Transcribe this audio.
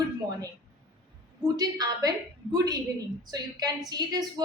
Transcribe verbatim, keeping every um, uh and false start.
Good morning. Guten Abend, good evening. So you can see this word.